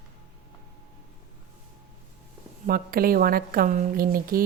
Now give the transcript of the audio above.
மக்களே வணக்கம். இன்றைக்கி